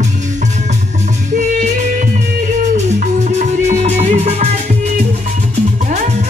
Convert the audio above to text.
Hidup kudu dinikmati.